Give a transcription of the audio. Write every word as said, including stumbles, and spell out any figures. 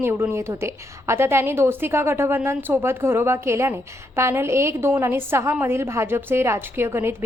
निवडून येत होते. आता त्यांनी दोस्ती का गठबंधन सोबत घरोबा केल्याने पॅनल एक, दोन आणि सहा मधील भाजपचे राजकीय गणित.